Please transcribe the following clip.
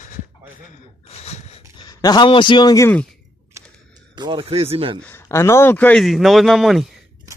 Now how much you gonna give me? You are a crazy man. I know I'm crazy. Now where's my money?